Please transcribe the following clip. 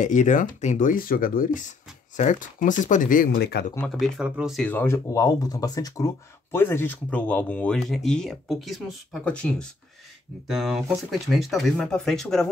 Irã tem dois jogadores, certo? Como vocês podem ver, molecada, como eu acabei de falar pra vocês, o álbum tá bastante cru, pois a gente comprou o álbum hoje e é pouquíssimos pacotinhos. Então, consequentemente, talvez mais pra frente eu gravo.